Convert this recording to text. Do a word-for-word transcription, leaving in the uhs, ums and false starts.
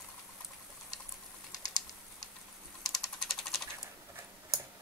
(no speech)